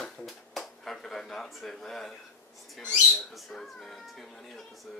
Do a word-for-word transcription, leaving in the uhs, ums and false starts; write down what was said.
How could I not say that? It's too many episodes, man. Too many episodes.